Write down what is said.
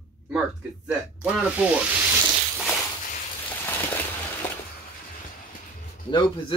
Marks, get set. 1 out of 4. No position.